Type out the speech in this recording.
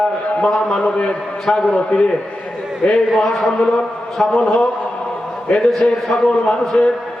মহামানবের সাগর তীরে। এই মহাসম্মেলন সফল হোক, এদেশের সকল মানুষের।